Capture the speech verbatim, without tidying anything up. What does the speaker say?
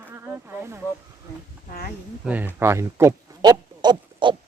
นี่ผาหินกบอบอบอบ